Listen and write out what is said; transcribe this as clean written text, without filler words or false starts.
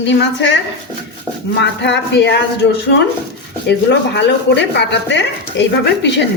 চিংড়ি মাছের মাথা, পেঁয়াজ, রসুন এগুলো ভালো করে পাটাতে এইভাবে পিষে নেব।